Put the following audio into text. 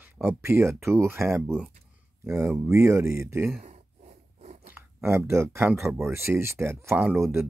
Appear to have wearied of the controversies that followed.